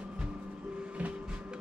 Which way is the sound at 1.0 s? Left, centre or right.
Right.